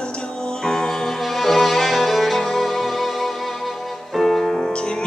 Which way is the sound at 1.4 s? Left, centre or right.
Centre.